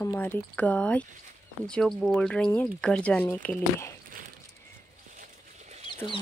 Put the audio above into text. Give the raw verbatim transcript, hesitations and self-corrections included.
हमारी गाय जो बोल रही है घर जाने के लिए। तो।